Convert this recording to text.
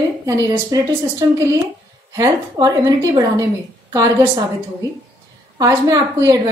यानी respiratory system के लिए हेल्थ और इम्यूनिटी बढ़ाने में कारगर साबित होगी। आज मैं आपको ये।